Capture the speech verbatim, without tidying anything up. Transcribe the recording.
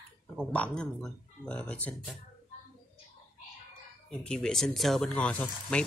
Nó còn bẩn nha mọi người, về vệ sinh cái. Em chỉ vệ sinh sơ bên ngoài thôi. Máy.